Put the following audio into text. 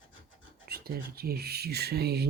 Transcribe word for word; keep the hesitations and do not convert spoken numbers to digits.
czterdzieści sześć.